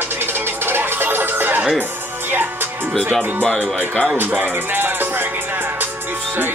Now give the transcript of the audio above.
Damn. You better drop a body like Columbine.